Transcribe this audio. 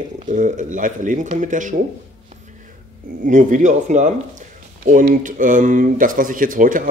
Live erleben können mit der Show. Nur Videoaufnahmen. Und das, was ich jetzt heute